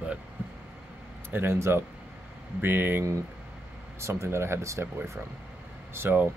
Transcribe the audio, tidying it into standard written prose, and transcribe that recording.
But it ends up being something that I had to step away from. So.